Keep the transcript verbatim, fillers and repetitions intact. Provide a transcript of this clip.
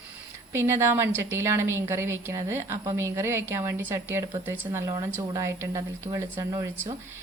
പിന്നെ ഇതാ മൺചട്ടിയിലാണ് മീൻകറി വെക്കുന്നത്. അപ്പോൾ മീൻകറി വെക്കാൻ വേണ്ടി ചട്ടി അടുപ്പത്ത് വെച്ച് നല്ലോണം ചൂടായിട്ടുണ്ട്. അതിലേക്ക് വെളിച്ചെണ്ണ ഒഴിച്ചു.